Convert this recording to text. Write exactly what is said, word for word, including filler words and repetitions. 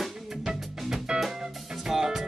It's hard to